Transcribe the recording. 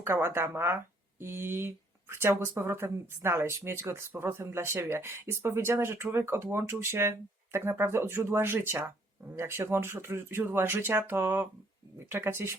Szukał Adama i chciał go z powrotem znaleźć, mieć go z powrotem dla siebie. Jest powiedziane, że człowiek odłączył się tak naprawdę od źródła życia. Jak się odłączysz od źródła życia, to czeka cię